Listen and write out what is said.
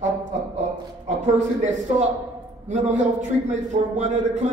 A person that sought mental health treatment from one of the clinics.